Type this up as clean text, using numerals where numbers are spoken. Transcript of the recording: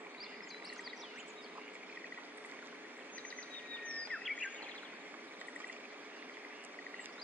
(no speech)